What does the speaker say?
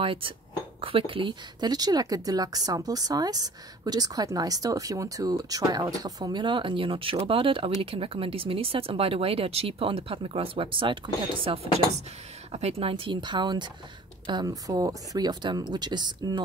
Quite quickly. They're literally like a deluxe sample size, which is quite nice though if you want to try out her formula and you're not sure about it. I really can recommend these mini sets, and by the way, they're cheaper on the Pat McGrath website compared to Selfridges. I paid £19 for three of them, which is not